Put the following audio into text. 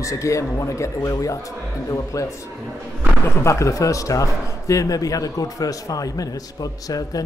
Again, we want to get to where we are into our playoffs. Yeah. Looking back at the first half, they maybe had a good first 5 minutes, but then